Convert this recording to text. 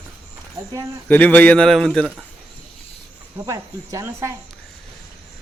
कलीम भाई येणार आहे म्हणते ना. हो पाय, तू चानस आहे.